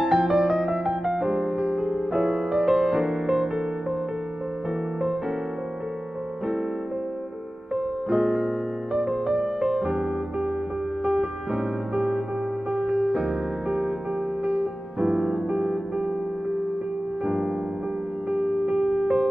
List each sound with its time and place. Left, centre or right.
0.0 s music: centre
1.6 s music: right
7.7 s music: centre
9.8 s music: centre
11.5 s music: centre
14.4 s music: right
15.0 s music: centre
18.6 s music: centre